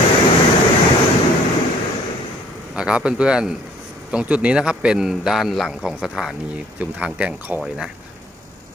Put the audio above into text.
ครับเพื่อนๆ ตรงจุดนี้นะครับเป็นด้านหลังของสถานีชุมทางแก่งคอยนะ